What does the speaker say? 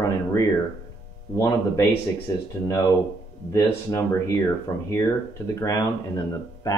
Front and rear, one of the basics is to know this number here from here to the ground and then the back.